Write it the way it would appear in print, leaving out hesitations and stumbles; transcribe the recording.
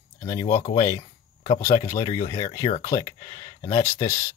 And then you walk away. A couple seconds later, you'll hear a click. And that's this.